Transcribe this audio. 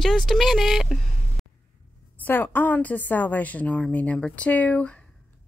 Just a minute. So on to Salvation Army number 2.